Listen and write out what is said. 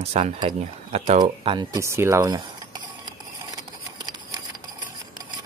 Sunhide-nya atau anti silaunya.